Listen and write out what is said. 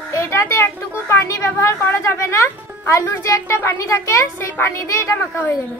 এটাতে একটুকু পানি ব্যবহার করা যাবে না, আলুর যে একটা পানি থাকে সেই পানি দিয়ে এটা মাখা হয়ে যাবে।